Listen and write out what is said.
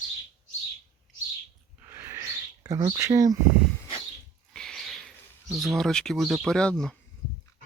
Короче, зварочки буде порядно.